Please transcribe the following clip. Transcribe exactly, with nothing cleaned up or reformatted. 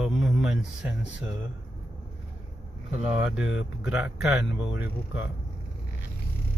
Movement sensor. Kalau ada pergerakan baru dia buka.